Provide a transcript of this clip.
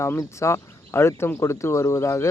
அமித் ஷா அழுத்தம் கொடுத்து வருவதாக.